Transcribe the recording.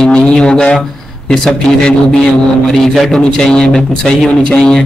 नहीं होगा। ये सब चीज़ें जो भी हैं वो हमारी एग्जैक्ट होनी चाहिए, बिल्कुल सही होनी चाहिए।